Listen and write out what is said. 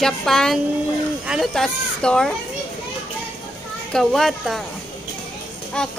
Japan, ano ta, store? Kawata. Ah,